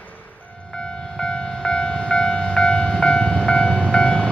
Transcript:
(no speech)